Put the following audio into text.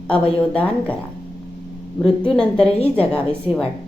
अवयवदान करा. मृत्यूनंतरही जगावेसे वाटते.